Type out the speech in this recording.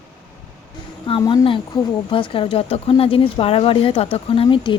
আমার না খুব অভ্যাস খারাপ, যতক্ষণ না জিনিস বাড়াবাড়ি হয় ততক্ষণ আমি।